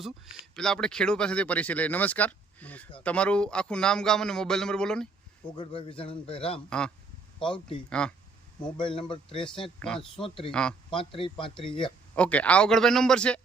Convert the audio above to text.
પેલા આપણે ખેડૂત પાસેથી પરિચય લઈએ. નમસ્કાર. નમસ્કાર. તમારું આખું નામ, ગામ અને મોબાઈલ નંબર બોલો ને. ઓગડભાઈ વિજાણંદભાઈ રામ. પાવટી. Mobile number 63534 35351. ઓકે, આ ઓગળભાઈ નંબર છે.